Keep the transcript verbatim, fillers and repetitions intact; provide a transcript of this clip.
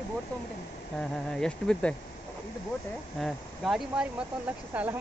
Boat ತೊಗೊಂಬಿಟ್ಟೇನಿ. ಹಾಂ ಹಾಂ ಹಾಂ ಎಷ್ಟು ಬಿತ್ತೆ? ಇದು ಬೋಟ್? ಹಾಂ. ಗಾಡಿ ಮಾರಿ ಮತ್ತೊಂದು ಲಕ್ಷ ಸಾಲ.